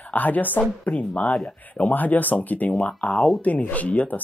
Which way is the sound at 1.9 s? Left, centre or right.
Left.